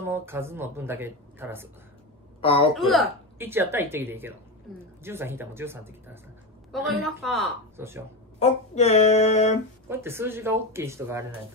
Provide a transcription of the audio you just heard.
の数の分だけ垂らす。あ、オッケー。うわ。 1やったら1滴でいいけど、13引いたらもう13滴垂らす。わかりました。そうしよう。オッケー。こうやって数字が大きい人があれないと。